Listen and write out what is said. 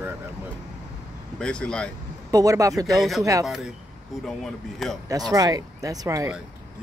That much. Basically, like. But what about for those who have nobody who don't want to be helped? That's right. That's right. Like,